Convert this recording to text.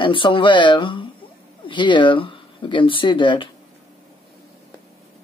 And somewhere here you can see that.